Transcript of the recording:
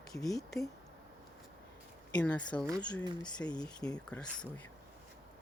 Квіти і насолоджуємося їхньою красою.